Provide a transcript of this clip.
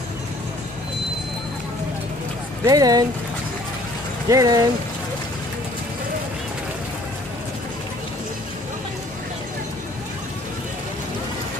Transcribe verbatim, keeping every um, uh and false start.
Jaden! Jaden!